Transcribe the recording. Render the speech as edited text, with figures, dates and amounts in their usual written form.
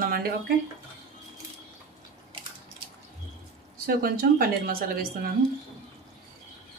అండి. Okay, so కొంచెం పన్నీర్ మసాలా వేస్తున్నాను.